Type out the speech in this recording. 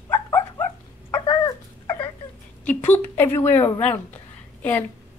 They poop everywhere around, and